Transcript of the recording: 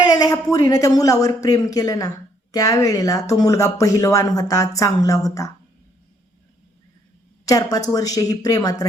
वेळेला ह्या पुरीनं त्या मुलावर प्रेम केलं ना, त्यावेळेला तो मुलगा पहिलवान होता, चांगला होता. 4-5 वर्ष ही प्रेमात.